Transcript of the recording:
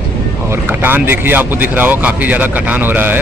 और कटान देखिए, आपको दिख रहा होगा काफ़ी ज़्यादा कटान हो रहा है।